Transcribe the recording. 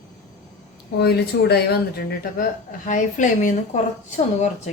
Oil ചൂടായി വന്നിട്ടുണ്ട് കേട്ടോ. അപ്പോൾ ഹൈ ഫ്ലെയിമിൽ നിന്ന് കുറച്ചൊന്ന് കുറച്ച്.